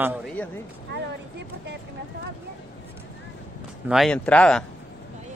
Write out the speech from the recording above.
La orilla, sí. A la orilla, sí, porque de primero estaba bien. No hay entrada.